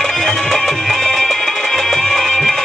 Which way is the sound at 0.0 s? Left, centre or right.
Centre.